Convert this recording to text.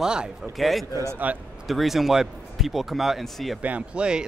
Live, okay? Because the reason why people come out and see a band play.